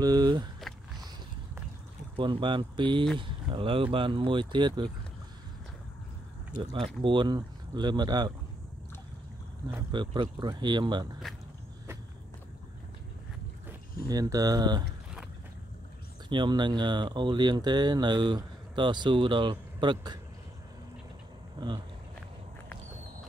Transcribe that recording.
លឺប្រពន្ធបាន2ឥឡូវបាន1ទៀតវាបាន4 limit out ណាពេលព្រឹកប្រហៀមបាទមានតែខ្ញុំនឹងអូលៀងទេនៅតស៊ូដល់ព្រឹក។